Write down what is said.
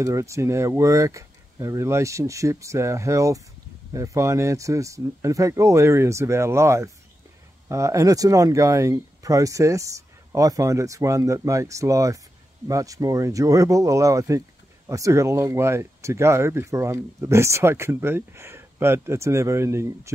Whether it's in our work, our relationships, our health, our finances, and in fact, all areas of our life. And it's an ongoing process. I find it's one that makes life much more enjoyable, although I think I've still got a long way to go before I'm the best I can be, but it's a never-ending journey.